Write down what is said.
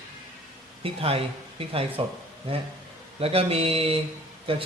พริกไทยพริกไทยสดนะฮะแล้วก็มีกระ